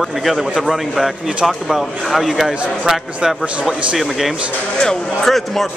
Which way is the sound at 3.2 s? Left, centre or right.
Right.